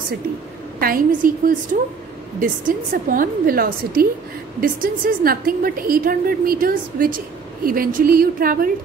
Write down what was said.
Time is equals to distance upon velocity. Distance is nothing but 800 meters, which eventually you traveled.